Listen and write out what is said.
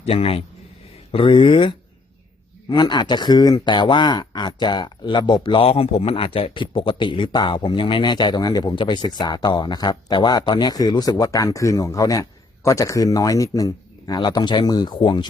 ยังไง หรือ มันอาจจะคืนแต่ว่าอาจจะระบบล้อของผมมันอาจจะผิดปกติหรือเปล่า ผมยังไม่แน่ใจตรงนั้นเดี๋ยวผมจะไปศึกษาต่อนะครับ แต่ว่าตอนนี้คือรู้สึกว่าการคืนของเขาเนี่ยก็จะคืนน้อยนิดนึงนะเราต้องใช้มือควง